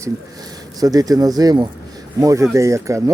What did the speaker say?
Садити на зиму, може деяка.